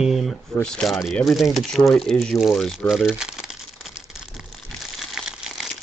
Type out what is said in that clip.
For Scotty. Everything Detroit is yours, brother.